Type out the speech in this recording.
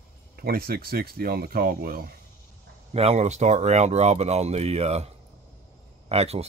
2660 on the Caldwell. Now I'm going to start round robin on the axle.